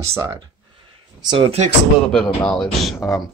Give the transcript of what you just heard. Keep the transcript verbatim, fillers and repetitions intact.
Side. So it takes a little bit of knowledge. Um,